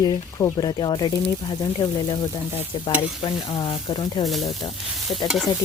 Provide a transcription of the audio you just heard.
तीळ, खोबरं ते ऑलरेडी मी भाजून ठेवलेलं होतं आणि त्याचे बारीक पण करून ठेवलेलं होतं. तर त्याच्यासाठी.